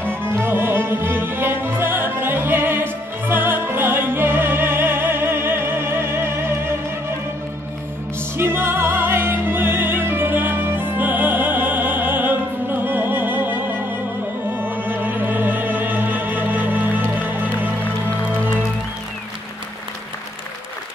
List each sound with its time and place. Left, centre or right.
0.2 s music: right
8.4 s opera: right
14.5 s music: right